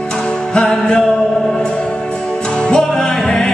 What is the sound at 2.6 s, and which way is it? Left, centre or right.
Music, centre.